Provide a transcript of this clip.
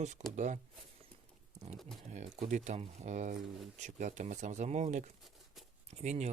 Да, куди там чіплятиме сам замовник. Він його.